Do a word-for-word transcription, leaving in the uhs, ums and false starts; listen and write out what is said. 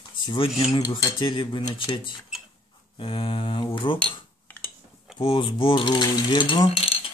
Сегодня мы бы хотели бы начать э, урок по сбору Лего.